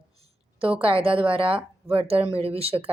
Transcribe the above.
તો કાયદા દ્વારા વળતર મેળવી શકાય.